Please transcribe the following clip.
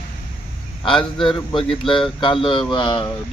आज जर बघितलं काल.